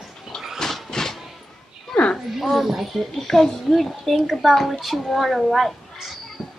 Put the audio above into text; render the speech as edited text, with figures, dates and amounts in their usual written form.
Yeah. Because you think about what you want to write.